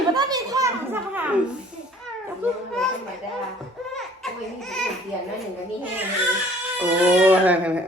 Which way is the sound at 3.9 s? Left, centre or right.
Centre.